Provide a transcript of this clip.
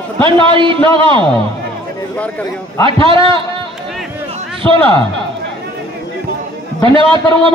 कंडारी नौगांव 18-16। धन्यवाद करूंगा।